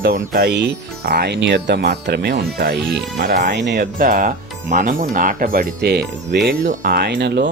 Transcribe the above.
ఉంటాయి? ఆయన యొద్ద మాత్రమే ఉంటాయి. మరి ఆయన యొద్ద మనము నాటబడితే, వేళ్ళు ఆయనలో.